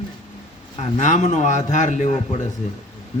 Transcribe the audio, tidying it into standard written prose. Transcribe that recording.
આ નામનો આધાર લેવો પડે છે.